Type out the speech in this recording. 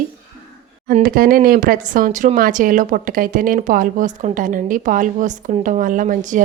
అందుకనే నేను ప్రతి సంవత్సరం మా చేలో పుట్టకైతే నేను పాలు పోసుకుంటానండి. పాలు పోసుకుంటాం వల్ల మంచి.